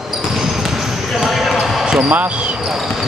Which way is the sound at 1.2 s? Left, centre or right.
Centre.